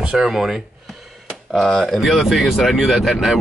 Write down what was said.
Ceremony. And the other thing is that I knew that that night.